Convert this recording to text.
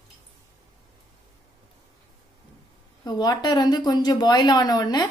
Water வந்து கொஞ்சம் boil ஆன உடனே.